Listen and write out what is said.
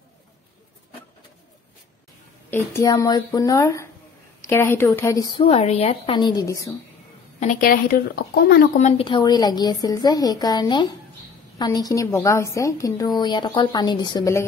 এতিয়া মই পুনৰ কেৰাহীটো উঠাই দিছোঁ আৰু ইয়াত পানী দি দিছোঁ। মানে কেৰাহীটোত অকণমান অকণমান পিঠাগুড়ি লাগি আছিল যে, সেইকাৰণে পানীখিনি বগা হৈছে, কিন্তু ইয়াত অকল পানী দিছোঁ, বেলেগ।